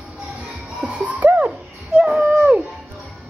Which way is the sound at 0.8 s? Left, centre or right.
Right.